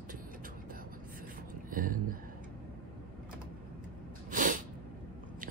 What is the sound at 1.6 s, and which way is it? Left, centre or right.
Speech, right.